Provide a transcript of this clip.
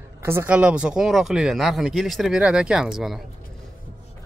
Qiziqqanlar bo'lsa qo'ng'iroq qilinglar, narxini kelishtirib beradi akamiz mana.